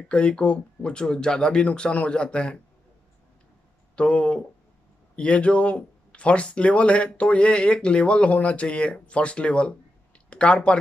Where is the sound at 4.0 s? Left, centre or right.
Centre.